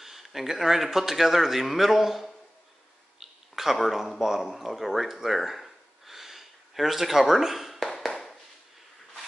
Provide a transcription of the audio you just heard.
And getting ready to put together the middle cupboard on the bottom. I'll go right there. Here's the cupboard.